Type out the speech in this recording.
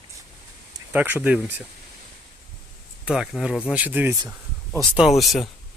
Так що дивимося. Так, народ, значить, дивіться. Осталося.